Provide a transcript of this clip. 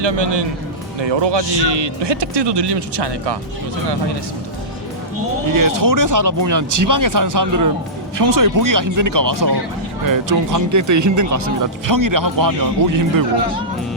려면은 네, 여러 가지 또 혜택들도 늘리면 좋지 않을까 이런 생각을 하긴 했습니다. 이게 서울에서 하다 보면 지방에 사는 사람들은 평소에 보기가 힘드니까 와서 네, 좀 관객들이 힘든 것 같습니다. 평일에 하고 하면 오기 힘들고.